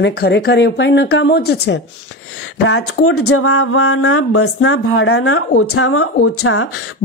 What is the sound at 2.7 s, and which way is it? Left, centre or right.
Speech, left.